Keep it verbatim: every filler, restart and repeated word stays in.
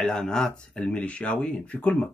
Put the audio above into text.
إعلانات الميليشياويين في كل مكان.